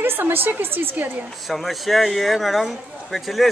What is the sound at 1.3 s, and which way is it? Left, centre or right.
Speech, centre.